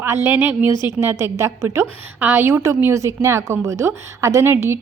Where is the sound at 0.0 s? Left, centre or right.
Right.